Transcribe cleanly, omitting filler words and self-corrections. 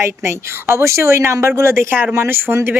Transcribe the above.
Right নাই। অবশ্যই ওই নাম্বারগুলো দেখে আর মানুষ ফোন দিবে।